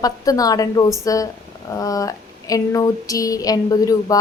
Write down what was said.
10 നാടൻ റോസ് 880 രൂപ.